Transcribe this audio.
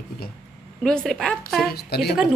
Udah. Dua strip apa? Serius, tadi itu kan.